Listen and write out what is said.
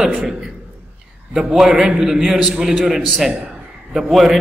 Trick. The boy ran to the nearest villager and said, The boy ran.